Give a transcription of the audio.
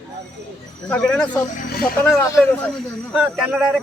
सगळ्यांना स्वतःला आपले, हां, त्यांना डायरेक्ट.